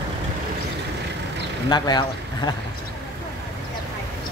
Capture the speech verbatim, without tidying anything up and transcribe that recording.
หนักแล้ว